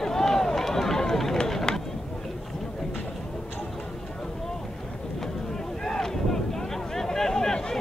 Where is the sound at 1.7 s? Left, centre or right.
Left.